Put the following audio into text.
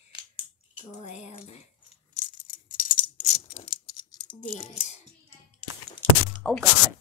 Grab these. Oh God.